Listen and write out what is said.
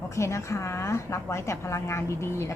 โอเคนะคะ รับไว้แต่พลังงานดีๆ